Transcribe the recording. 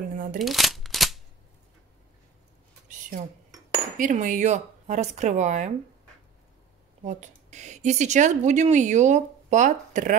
Надрез. Все. Теперь мы ее раскрываем. Вот. И сейчас будем ее потрошить.